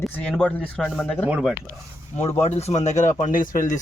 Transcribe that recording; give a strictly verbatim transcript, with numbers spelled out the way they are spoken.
ఎన్ని బాటిల్ తీసుకున్నారండి మన దగ్గర? మూడు బాటిల్. మూడు బాటిల్స్ మన దగ్గర పండుగ స్ప్రేలు.